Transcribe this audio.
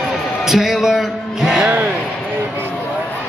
Taylor Gary.